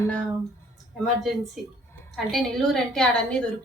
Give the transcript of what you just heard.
Emergency అంటే నెల్లూరు అంటే ఆడన్నీ దొరుకుతాయి.